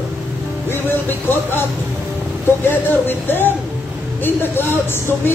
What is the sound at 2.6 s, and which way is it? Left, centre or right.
Speech, left.